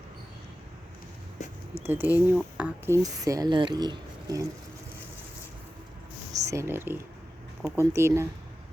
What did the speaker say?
Ito din yung aking celery. Ayan. Celery. Kukunti na.